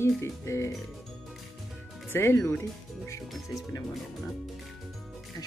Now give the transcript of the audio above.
De țeluri, nu știu cum să-i spunem în română.